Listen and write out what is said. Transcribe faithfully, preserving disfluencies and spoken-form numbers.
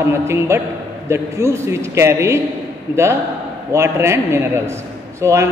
Nothing but the tubes which carry the water and minerals. So I am.